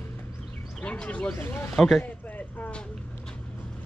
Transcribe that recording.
I think she's looking. Okay. But.